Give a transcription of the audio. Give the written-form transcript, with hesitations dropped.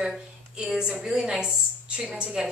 Is a really nice treatment to get.